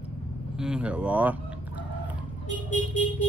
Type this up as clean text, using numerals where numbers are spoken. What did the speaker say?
Ya Allah.